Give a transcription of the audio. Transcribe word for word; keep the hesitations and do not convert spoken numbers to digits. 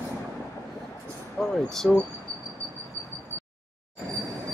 All right, so.